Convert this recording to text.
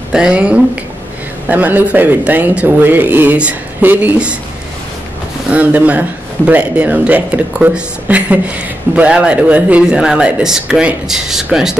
Thing, like my new favorite thing to wear is hoodies under my black denim jacket, of course. But I like to wear hoodies and I like to scrunch.